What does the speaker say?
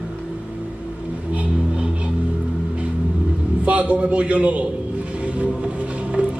Fa come vogliono loro.